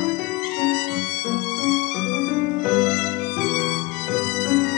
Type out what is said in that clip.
(no speech)